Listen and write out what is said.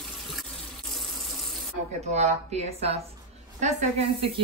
Que todas las piezas se sequen. Si